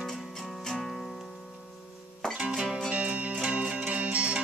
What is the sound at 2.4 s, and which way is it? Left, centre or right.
Music, centre.